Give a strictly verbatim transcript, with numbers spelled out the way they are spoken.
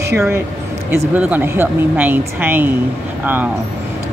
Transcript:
Cure it is really gonna help me maintain um,